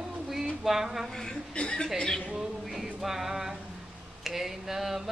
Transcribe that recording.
Wee wah, K woo wee wah, K.